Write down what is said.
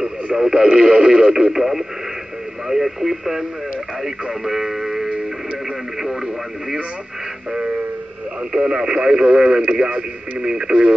Delta 002 Tom. My equipment, ICOM 7410, antenna 5 and Yagi beaming to you.